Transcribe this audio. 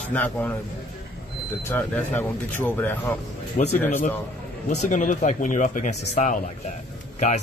Not going to deter. That's not going to get you over that hump. What's it going to look? What's it going to look like when you're up against a style like that? Guys.